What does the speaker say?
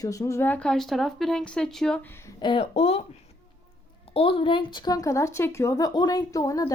Seçiyorsunuz veya karşı taraf bir renk seçiyor. O renk çıkan kadar çekiyor ve o renkle oyuna.